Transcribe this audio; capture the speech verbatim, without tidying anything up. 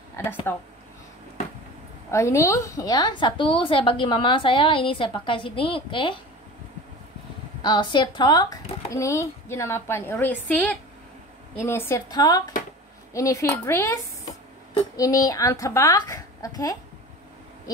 Ada stok. Oh, ini ya, satu saya bagi mama saya, ini saya pakai sini, okey. Uh, Sirtok, ini jenama apa ni? Receipt. Ini Sirtok, ini Febreze, ini Antabac, okey.